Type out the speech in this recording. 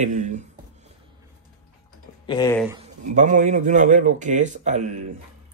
Vamos a irnos de una vez lo que es al.